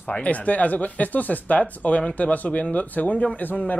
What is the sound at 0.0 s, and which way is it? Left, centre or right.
Speech, left.